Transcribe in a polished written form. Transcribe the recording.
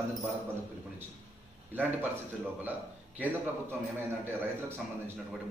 భారత్ బంద్ పిలుపునిచ్చింది. ఇలాంటి పరిస్థితుల లోపల కేంద్ర ప్రభుత్వం ఏమైందంటే రైతులకు సంబంధించినటువంటి